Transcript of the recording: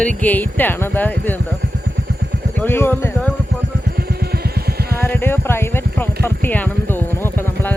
ഒരു ഗേറ്റ് ആണ്. അതാ ഇത് കണ്ടോ, ആരുടെയോ പ്രൈവറ്റ് പ്രോപ്പർട്ടി ആണെന്ന് തോന്നുന്നു. അപ്പൊ നമ്മൾ